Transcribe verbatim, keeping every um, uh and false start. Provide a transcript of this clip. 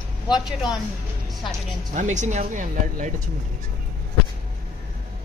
Watch it on Saturday and Sunday. Ma'am एक second यहाँ light light अच्छी मिल रही है इसका।